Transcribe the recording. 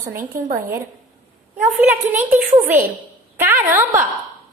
Nem tem banheiro. Meu filho, aqui nem tem chuveiro. Caramba!